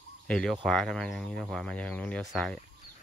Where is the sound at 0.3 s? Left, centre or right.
Centre.